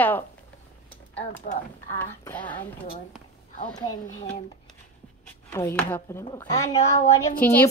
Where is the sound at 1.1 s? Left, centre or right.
Left.